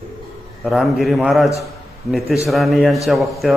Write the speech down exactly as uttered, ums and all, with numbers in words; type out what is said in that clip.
रामगिरी महाराज, नितेश राणे यांच्या वक्तव्यावर.